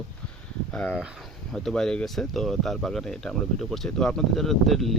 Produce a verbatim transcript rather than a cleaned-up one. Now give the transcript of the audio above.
হয়তো বাইরে গেছে, তো তার বাগানে এটা আমরা ভিডিও করছি। তো আপনাদের যাদের।